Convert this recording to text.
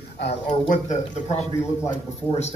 Or what the property looked like before.